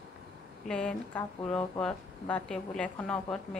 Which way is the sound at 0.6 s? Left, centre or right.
Centre.